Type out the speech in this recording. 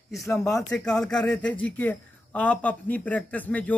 इस्लामाबाद से कॉल कर रहे थे जी कि आप अपनी प्रैक्टिस में जो।